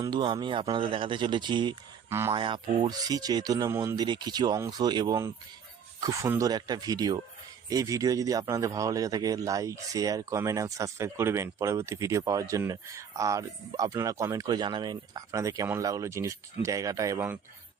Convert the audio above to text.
বন্ধু, আমি আপনাদের দেখাতে চলেছি মায়াপুর শ্রী চৈতন্য মন্দিরে কিছু অংশ এবং খুব সুন্দর একটা ভিডিও। এই ভিডিও যদি আপনাদের ভালো লেগে থাকে, like, share, comment and subscribe করবেন পরবর্তী ভিডিও পাওয়ার জন্য। আর আপনারা কমেন্ট করে জানাবেন আপনাদের কেমন লাগলো জিনিস জায়গাটা এবং।